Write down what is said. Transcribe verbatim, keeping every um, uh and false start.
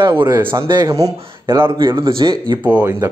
ஒரு சந்தேகமும் எல்லாருக்கும் எழுந்துச்சு. இப்போ இந்த